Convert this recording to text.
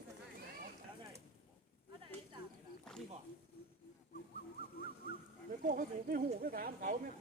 แมคโครเขาสูบไม่หูไปถามเขาแมค